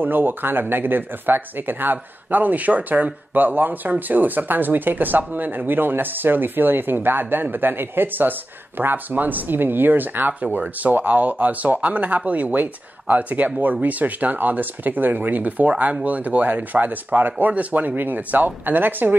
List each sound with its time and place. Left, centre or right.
0.0 s speech: right